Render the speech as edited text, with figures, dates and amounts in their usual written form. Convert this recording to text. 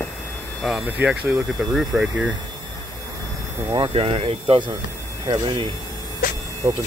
If you actually look at the roof right here, and walk on it, it doesn't have any open.